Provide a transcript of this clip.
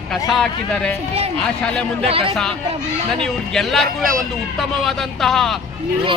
ಕಸ ಹಾಕಿದ್ದಾರೆ, ಆ ಶಾಲೆ ಮುಂದೆ ಕಸ. ನಾನು ಇವ್ರಿಗೆಲ್ಲರಿಗೂ ಒಂದು ಉತ್ತಮವಾದಂತಹ.